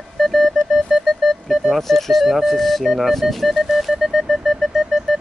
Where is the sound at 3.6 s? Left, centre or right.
Centre.